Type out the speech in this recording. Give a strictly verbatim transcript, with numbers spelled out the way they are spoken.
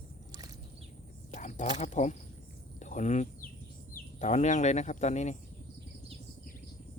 ตามต่อครับผม โดน ต่อเนื่องเลยนะครับตอนนี้นี่